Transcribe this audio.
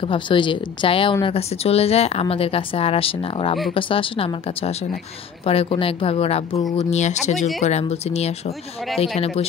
ভাবছে ওই যে যায়া ওনার কাছে চলে যায়, আমাদের কাছে আর আসে না, ওর আব্বুর কাছেও আসে না, আমার কাছেও আসে না। পরে কোনো একভাবে ওর আব্বু নিয়ে আসছে জোর করে, আমি বলছি নিয়ে আসো। তো এখানে বসে।